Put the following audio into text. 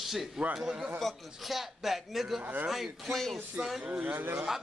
Shit. Right. Pull your fucking cat back, nigga. I ain't playing, son. I